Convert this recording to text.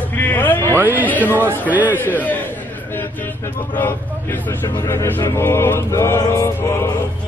Воистину воскресе! Смертию смерть поправ, и сущим во гробех живот даровав.